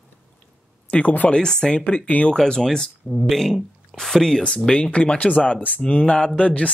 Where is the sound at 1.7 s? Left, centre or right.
Left.